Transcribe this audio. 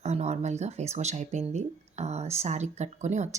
నార్మల్గా face wash అయిపోయింది. శారీ కట్టుకొని వచ్చేసాను.